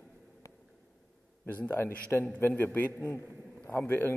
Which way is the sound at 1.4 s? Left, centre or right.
Left.